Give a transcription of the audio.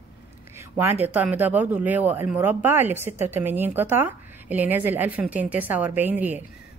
وعندي الطقم ده برضو اللي هو المربع اللي ب86 قطعة اللي نازل 1249 ريال.